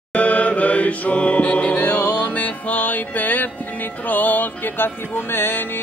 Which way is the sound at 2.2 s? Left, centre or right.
Left.